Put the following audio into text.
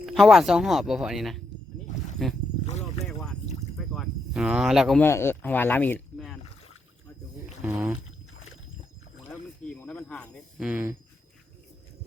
เฮาหว่านสองหอบบ่พอนี่นะ อันนี้ รอบแรกหว่านไปก่อน อ๋อ แล้วก็มาหว่านลำอีก แม่น มาจะฮู้ อ๋อ หม่องใดมันถี่ หม่องใดมันห่างเด้